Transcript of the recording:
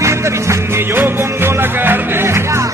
Fiesta, pichingue, yo pongo la carne.